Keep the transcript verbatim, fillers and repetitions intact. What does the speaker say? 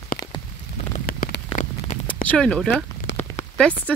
Schön, oder? Bestes.